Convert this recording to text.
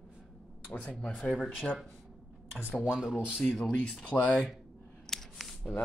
I think my favorite chip is the one that will see the least play, and